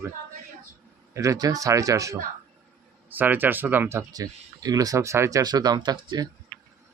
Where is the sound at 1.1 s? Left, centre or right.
Right.